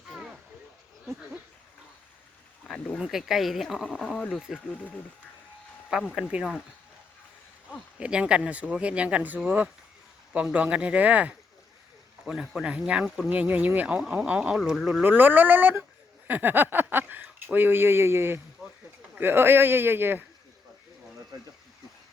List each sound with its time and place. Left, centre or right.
0.1 s a sound: centre
3.0 s speech: centre
3.8 s speech: centre
4.4 s speech: centre
6.1 s speech: centre
7.9 s speech: centre
12.2 s speech: centre
13.1 s speech: centre
13.3 s speech: right
13.8 s speech: centre
15.0 s speech: right
18.6 s a sound: centre
19.2 s speech: right